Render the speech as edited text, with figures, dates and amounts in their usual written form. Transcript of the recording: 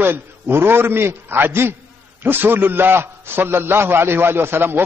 وویل، ورور مې عدي. رسول الله صلی الله علیه وآله وسلم.